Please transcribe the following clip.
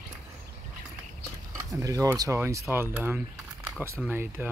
And there is also installed custom-made